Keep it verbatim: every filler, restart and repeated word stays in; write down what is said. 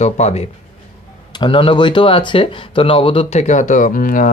পাবে। অন্যান্য বইতেও আছে, তো নবদূত থেকে হয়তো।